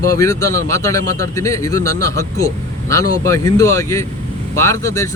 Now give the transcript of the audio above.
ವಿರುದ್ಧ ನಾನು ಮಾತಾಡೇ ಮಾತಾಡ್ತೀನಿ. ಇದು ನನ್ನ ಹಕ್ಕು. ನಾನು ಒಬ್ಬ ಹಿಂದೂ ಆಗಿ ಭಾರತ ದೇಶದ.